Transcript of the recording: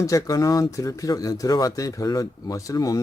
번째 거는 들어봤더니 별로 뭐 쓸모없는.